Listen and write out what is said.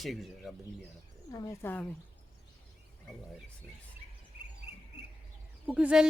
Şey güzel Rabbimin yarattığı. Evet abi. Allah hayırlısını versin. Bu güzel.